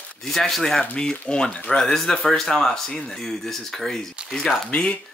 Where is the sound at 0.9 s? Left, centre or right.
Centre.